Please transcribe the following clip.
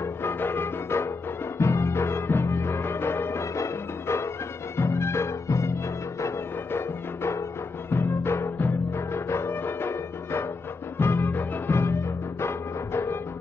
(no speech)